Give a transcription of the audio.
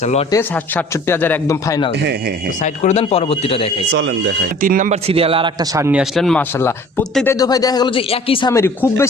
লটে 67,000 একদম ফাইনাল। হ্যাঁ। সাইড করে দেন, পরবর্তীটা দেখাই। চলেন দেখাই। 3 নাম্বার সিরিয়াল আর একটা সার নিয়ে আসলেন মাশাআল্লাহ। প্রত্যেকটাই তো ভাই দেখা গেল যে একই সামেরই, খুব বেশি।